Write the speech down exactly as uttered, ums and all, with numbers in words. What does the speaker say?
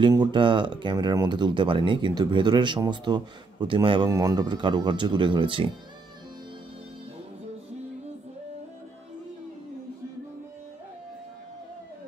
লিঙ্গটা ক্যামেরার মধ্যে তুলতে পারিনি, কিন্তু ভেতরের সমস্ত প্রতিমা এবং মণ্ডপের কারুকার্য তুলে ধরেছি।